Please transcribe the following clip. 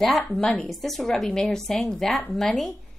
That money, is this what Rabbi Meir is saying? That money